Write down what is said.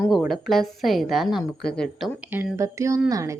കൂടെ പ്ലസ് ചെയ്താൽ നമുക്ക് കിട്ടും 81 ആണ്.